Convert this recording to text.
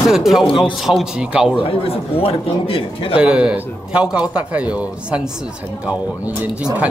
这个挑高超级高了，还以为是国外的宫殿。天哪！对对对，挑高大概有3、4层高哦，你眼睛看。